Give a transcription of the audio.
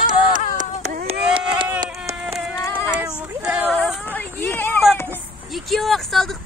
Екеу ақ салдық.